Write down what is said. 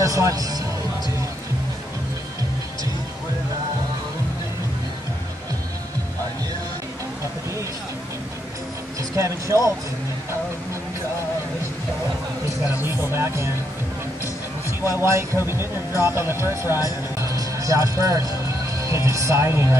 This one. At the beach. This is Kevin Schultz. He's got a lethal backhand. We'll see why White Kobe Bittner dropped on the first ride. Josh Burke. It's exciting right.